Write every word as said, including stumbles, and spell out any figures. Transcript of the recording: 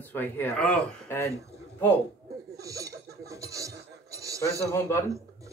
Right here. Oh. And pull. Press the home button.